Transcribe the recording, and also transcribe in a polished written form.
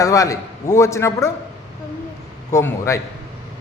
చదవాలి. ఊ వచ్చినప్పుడు కొమ్ము. రైట్.